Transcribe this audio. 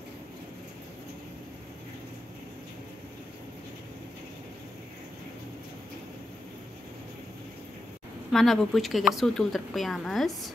Mana bu bochkaga suv to'ldirib qo'yamiz.